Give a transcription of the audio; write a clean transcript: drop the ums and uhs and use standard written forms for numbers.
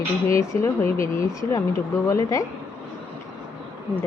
Ready হয়েছিল, হয়ে বেরিয়েছিল আমি ঢুকবো বলে তাই।